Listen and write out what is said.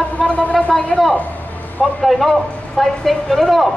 集まるの皆さんへの今回の再選挙での。